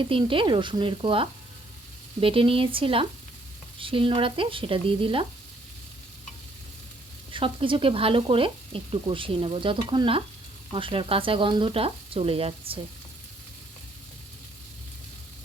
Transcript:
তিনটে রসুনের কোয়া বেটে নিয়েছিলাম শিলনোড়াতে, সেটা দিয়ে দিলাম। সব কিছুকে ভালো করে একটু কষিয়ে নেব যতক্ষণ না মশলার কাঁচা গন্ধটা চলে যাচ্ছে।